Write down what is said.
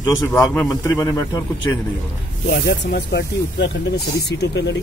जो उस विभाग में मंत्री बने बैठे और कुछ चेंज नहीं हो रहा। तो आजाद समाज पार्टी उत्तराखंड में सभी सीटों पर लड़ेगी।